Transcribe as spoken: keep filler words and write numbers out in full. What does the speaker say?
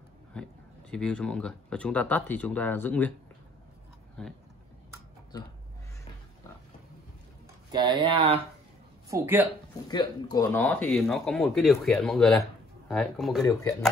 Đấy, review cho mọi người. Và chúng ta tắt thì chúng ta giữ nguyên. Đấy. Rồi. Cái uh, phụ kiện, phụ kiện của nó thì nó có một cái điều khiển mọi người này. Đấy, có một cái điều khiển.